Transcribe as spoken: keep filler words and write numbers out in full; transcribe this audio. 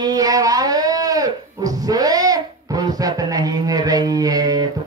है भाई, उससे फुर्सत नहीं मिल रही है। तो।